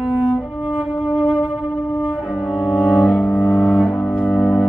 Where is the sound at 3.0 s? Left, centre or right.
Centre.